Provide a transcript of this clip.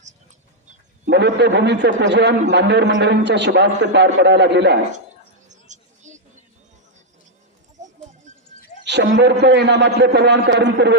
मलुद्ध भूमीचं पूजन मान्यवर मंडळींच्या शुभास्ते पार पडायला लागलेलं आहे. 100 रुपये इनामातले पलवान करून पूर्वी.